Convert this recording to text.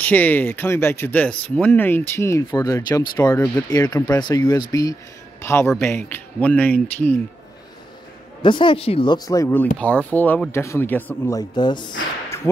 Okay, coming back to this, 119 for the jump starter with air compressor, USB power bank, 119. This actually looks like really powerful. I would definitely get something like this.